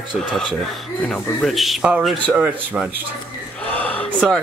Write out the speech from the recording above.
Actually touch it. I know, but Rich. Oh, Rich smudged. Sorry.